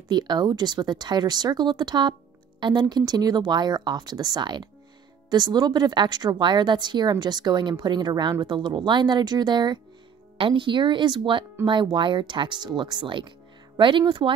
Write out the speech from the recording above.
The O just with a tighter circle at the top, and then continue the wire off to the side. This little bit of extra wire that's here, I'm just going and putting it around with a little line that I drew there. And here is what my wire text looks like. Writing with wire.